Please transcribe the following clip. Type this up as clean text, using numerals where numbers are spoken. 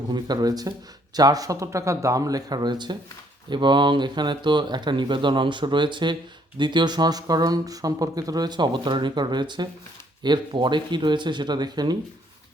ভূমিকা রয়েছে। 400 টাকা দাম লেখা রয়েছে এবং এখানে তো একটা নিবেদন অংশ রয়েছে, দ্বিতীয় সংস্করণ সম্পর্কিত রয়েছে, অবতারণিকা রয়েছে। এর পরে কি রয়েছে সেটা দেখে নিই।